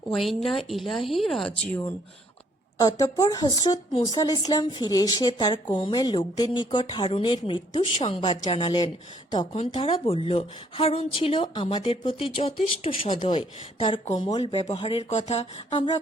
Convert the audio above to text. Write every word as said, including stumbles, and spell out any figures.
ওয়া ইন্না ইলাইহি রাজিউন। অতঃপর হজরত মুসা আলাইহিস সালাম ফিরে এসে তার কওমের লোকদের নিকট হারুনের মৃত্যুর সংবাদ জানালেন। তখন তারা বলল, হারুন ছিল আমাদের প্রতি যথেষ্ট সদয়, তার কোমল ব্যবহারের কথা আমরা।